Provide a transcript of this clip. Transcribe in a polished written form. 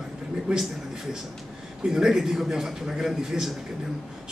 Per me questa è la difesa. Quindi non è che dico abbiamo fatto una gran difesa perché abbiamo